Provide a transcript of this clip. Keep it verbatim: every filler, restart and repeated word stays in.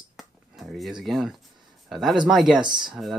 There he is again. Uh, that is my guess. Uh,